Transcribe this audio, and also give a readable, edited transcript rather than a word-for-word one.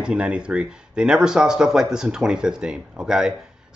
1993. They never saw stuff like this in 2015, okay?